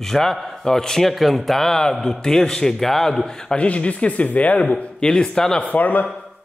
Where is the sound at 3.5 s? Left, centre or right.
Left.